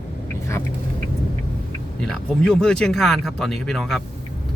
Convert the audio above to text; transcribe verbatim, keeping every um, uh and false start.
นี่ครับ นี่แหละผมอยู่อำเภอเชียงคานครับตอนนี้ครับพี่น้องครับ